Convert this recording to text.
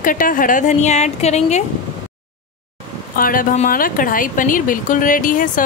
कटा हरा धनिया ऐड करेंगे। और अब हमारा कढ़ाई पनीर बिल्कुल रेडी है।